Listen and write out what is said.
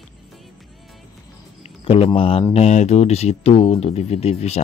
Kelemahannya itu di situ untuk TV-TV.